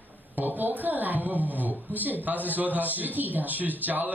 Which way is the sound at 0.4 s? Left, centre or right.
Right.